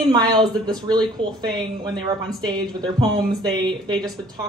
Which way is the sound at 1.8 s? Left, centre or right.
Centre.